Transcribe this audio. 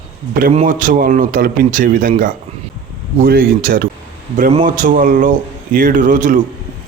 బ్రహ్మోత్సవాలను తలపించే విధంగా ఊరేగించారు. బ్రహ్మోత్సవాల్లో 7 రోజులు.